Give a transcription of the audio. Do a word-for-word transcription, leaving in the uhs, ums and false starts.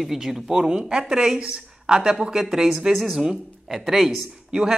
Dividido por um é três, até porque três vezes um é três. E o